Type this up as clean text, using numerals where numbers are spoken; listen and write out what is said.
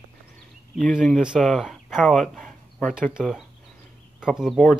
Using this pallet where I took the couple of the boards.